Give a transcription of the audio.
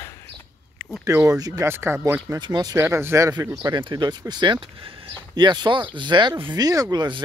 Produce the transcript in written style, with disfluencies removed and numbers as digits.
O teor de gás carbônico na atmosfera é 0,42% e é só 0,02%